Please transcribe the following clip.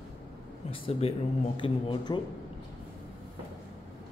Master bedroom walk-in wardrobe.